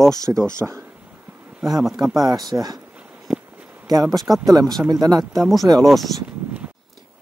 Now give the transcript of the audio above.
Lossi tuossa vähän matkan päässä ja käydäänpäs kattelemassa, miltä näyttää museolossi.